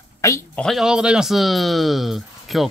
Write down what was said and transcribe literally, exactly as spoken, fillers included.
はい、おはようございます。今日。